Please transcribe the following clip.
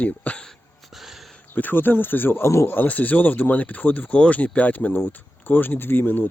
Підходить анестезіолог. А ну, анестезіолог до мене підходив кожні 5 минут, кожні 2 минути.